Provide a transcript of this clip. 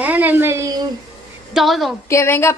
Emily. Todo. Que venga.